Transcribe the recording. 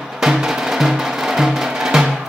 (no speech)